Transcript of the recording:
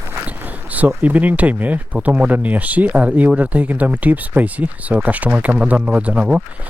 So evening টাইমে প্রথম order নিয়ে আসছি, আর এই অর্ডার থেকে কিন্তু আমি টিপস পাইছি। সো কাস্টমারকে আমরা ধন্যবাদ জানাবো।